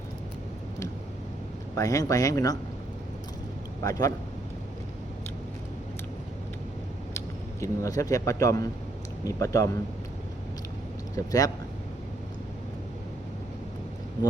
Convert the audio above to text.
ปลาแห้ง ปลาแห้งพี่น้อง ปลาช่อน กินก็แซ่บๆ ปลาจ่อม มีปลาจ่อม แซ่บๆ นั